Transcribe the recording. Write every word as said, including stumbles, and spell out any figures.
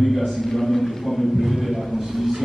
Sicuramente come prevede la Constituzione.